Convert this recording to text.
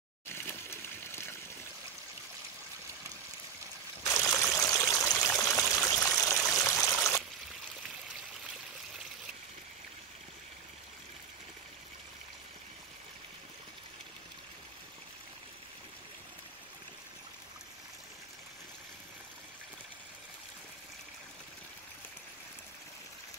(no speech)